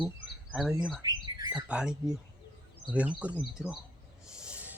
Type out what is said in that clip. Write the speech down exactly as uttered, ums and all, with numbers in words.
આવે લેવા તો ભાળી ગયો. હવે શું કરવું મિત્રો?